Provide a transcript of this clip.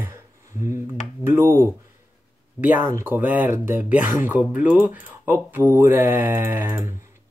Blu, bianco, verde, bianco, blu, oppure.